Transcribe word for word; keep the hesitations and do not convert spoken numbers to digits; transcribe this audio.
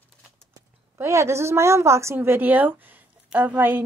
But yeah, this is my unboxing video of my